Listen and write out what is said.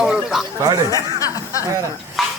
பாடு.